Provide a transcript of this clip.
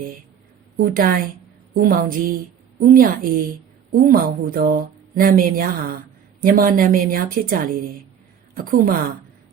ဦးတိုင်းဦးမောင်ကြီးဦးမြအေးဦးမောင်ဟူသောနာမည်များဟာမြန်မာနာမည်များဖြစ်ကြလေတယ်။အခုမှ။